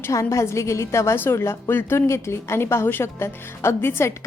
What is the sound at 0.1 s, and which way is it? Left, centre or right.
A woman's voice, left.